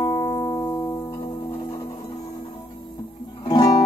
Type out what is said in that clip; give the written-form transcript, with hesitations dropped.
(no speech)